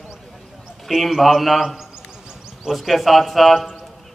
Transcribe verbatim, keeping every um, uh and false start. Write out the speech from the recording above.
Team भावना, उसके साथ साथ।